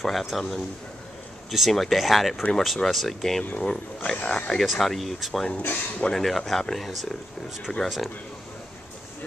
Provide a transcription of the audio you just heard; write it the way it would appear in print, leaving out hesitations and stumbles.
Before halftime, then just seemed like they had it pretty much the rest of the game. I guess, how do you explain what ended up happening as it was progressing?